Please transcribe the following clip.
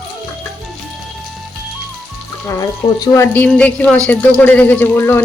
আর কচু আর ডিম দেখি মা সেদ্ধ করে রেখেছে, বললো।